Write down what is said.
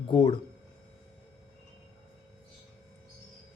गोड.